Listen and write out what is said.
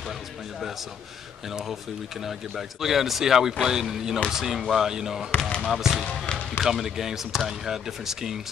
Playoffs playing your best. So, hopefully we can get back to looking at it to see how we played and, seeing why, obviously you come in the game, sometimes you have different schemes.